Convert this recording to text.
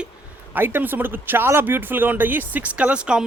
Items మనకు చాలా బ్యూటిఫుల్గా ఉంటాయి. 6 కలర్స్.